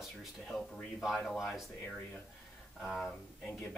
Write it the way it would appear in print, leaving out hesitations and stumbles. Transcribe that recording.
To help revitalize the area and give